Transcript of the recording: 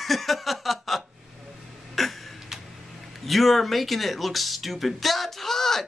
You are making it look stupid. That's hot!